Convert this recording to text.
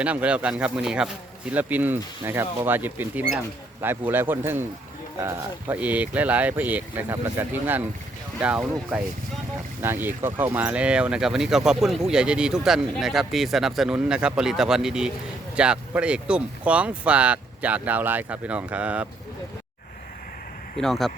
ไปนำกันแล้วกันครับมื้อนี้ครับศิลปินนะครับบ่ว่าจะเป็นทีมงานหลายผู้หลายคนทั้ง พระเอกหลายๆพระเอกนะครับแล้วก็ทีมงานดาวลูกไก่นะครับนางเอกก็เข้ามาแล้วนะครับ วันนี้ก็ขอบคุณผู้ใหญ่ใจดีทุกท่านนะครับที่สนับสนุนนะครับผลิตภัณฑ์ดีๆ จากพระเอกตุ้มของฝากจากดาวไลน์ครับพี่น้องครับ พี่น้องครับ